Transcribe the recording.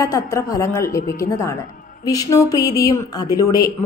അത്ര ഫലങ്ങൾ ലഭിക്കുന്നതാണ്. വിഷ്ണു പ്രീതിയും അതിലൂടെ.